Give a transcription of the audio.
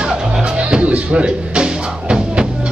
It was funny.